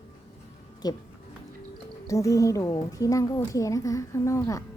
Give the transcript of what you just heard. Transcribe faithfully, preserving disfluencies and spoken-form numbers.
เก็บ พื้นที่ให้ดูที่นั่งก็โอเคนะคะ ข้างนอกอะ่ะ